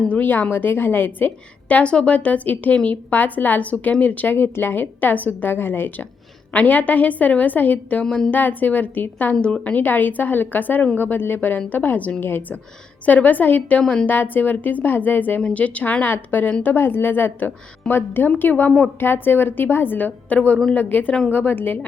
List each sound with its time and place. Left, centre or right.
0.1 s a woman's voice: left
8.0 s a woman's voice: centre
8.3 s a woman's voice: left
9.3 s a woman's voice: centre
9.7 s a woman's voice: left
14.1 s a woman's voice: left